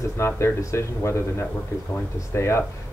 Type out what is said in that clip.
It's not their decision whether the network is going to stay up.